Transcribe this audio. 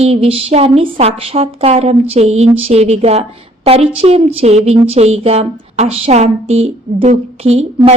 ఈ విషయాన్ని సాక్షాత్కారం చేయించేవిగా, పరిచయం చేయించేవిగా, అశాంతి, దుఃఖి.